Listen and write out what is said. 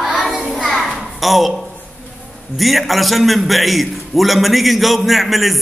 اهو دي علشان من بعيد، ولما نيجي نجاوب نعمل.